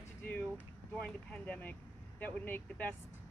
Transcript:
To do during the pandemic that would make the best